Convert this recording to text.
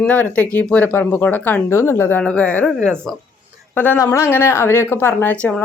വരത്തേക്ക് ഈ പൂരപ്പറമ്പ് കൂടെ കണ്ടു എന്നുള്ളതാണ് വേറൊരു രസം. അപ്പോൾ അതാ നമ്മളങ്ങനെ അവരെയൊക്കെ പറഞ്ഞയച്ച് നമ്മൾ.